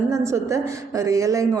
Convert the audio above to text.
ಅನ್ಸುತ್ತೆ ರಿಯಲ್ ಆಗಿ.